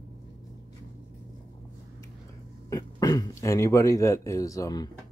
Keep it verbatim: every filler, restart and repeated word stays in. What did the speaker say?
Anybody that is um.